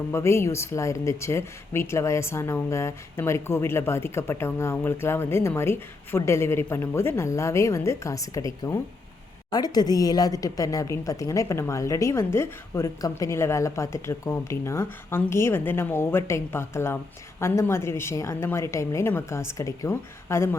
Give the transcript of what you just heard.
ரொம்பவே யூஸ்ஃபுல்லாக இருந்துச்சு. வீட்டில் வயசானவங்க, இந்த மாதிரி கோவிடில் பாதிக்கப்பட்டவங்க, அவங்களுக்குலாம் வந்து இந்த மாதிரி ஃபுட் டெலிவரி பண்ணும்போது நல்லாவே வந்து காசு கிடைக்கும். அடுத்தது ஏழாவது டிப் என்ன அப்படின்னு பார்த்தீங்கன்னா, இப்போ நம்ம ஆல்ரெடி வந்து ஒரு கம்பெனியில் வேலை பார்த்துட்ருக்கோம் அப்படின்னா அங்கேயே வந்து நம்ம ஓவர் டைம் பார்க்கலாம். அந்த மாதிரி விஷயம், அந்த மாதிரி டைம்லேயே நம்ம காசு கிடைக்கும். அது.